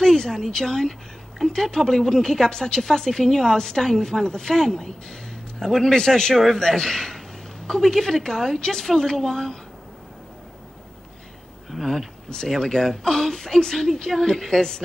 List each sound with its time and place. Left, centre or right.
0.0 s a woman's voice: centre
11.7 s speech: centre
12.4 s a woman's voice: centre